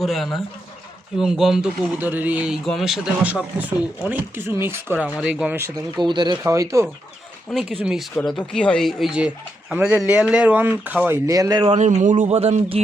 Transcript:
করে আনা। এবং গম তো কবুতরেরই, এই গমের সাথে আবার সব কিছু অনেক কিছু মিক্স করা। আমার এই গমের সাথে আমি কবুতরের খাওয়াই তো অনেক কিছু মিক্স করা। তো কী হয়, ওই যে আমরা যে লেয়ার ওয়ান খাওয়াই, লেয়ার ওয়ানের মূল উপাদান কি?